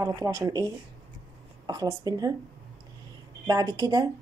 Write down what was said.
على طول عشان إيه اخلص منها. بعد كده.